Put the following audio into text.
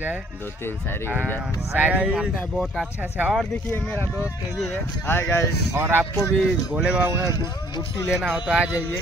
दो तीन शायरी हो जाए। शायरी मारता है बहुत अच्छा अच्छा। और देखिए मेरा दोस्त ये भी है। Hi guys. और आपको भी भोले बाबा का बूटी लेना हो तो आ जाइए।